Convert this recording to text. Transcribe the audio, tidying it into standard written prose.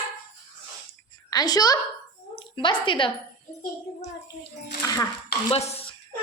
अंशू, बस तिथं. हा, बस.